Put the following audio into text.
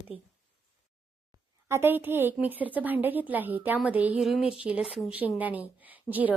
आता इथे एक मिक्सरचं भांडं घेतलं आहे, त्यामध्ये हिरवी मिरची, लसूण, शेंगदाणे, जिरं.